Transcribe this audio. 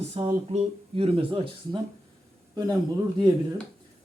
Sağlıklı yürümesi açısından önem bulur diyebilirim.